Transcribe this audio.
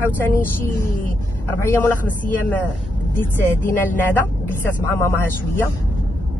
عاوتاني شي 4 أيام ولا 5 أيام ديت دينا لنادا، جلسات مع ماماها شوية.